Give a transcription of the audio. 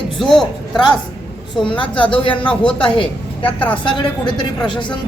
जो त्रास सोमनाथ जाधव यांना होत आहे त्या त्रासाकडे कुठेतरी प्रशासन.